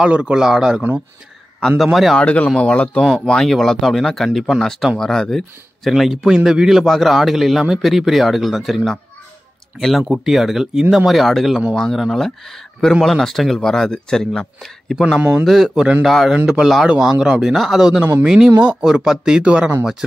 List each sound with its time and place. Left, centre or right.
0.0 s a man's voice: centre
2.1 s speech: left
3.1 s a man's voice: centre
6.3 s a man's voice: centre
11.1 s a man's voice: centre
16.4 s speech: centre